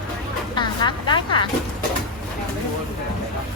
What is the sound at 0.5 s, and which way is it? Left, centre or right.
Speech, centre.